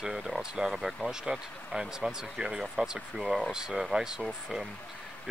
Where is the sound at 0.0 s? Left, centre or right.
Centre.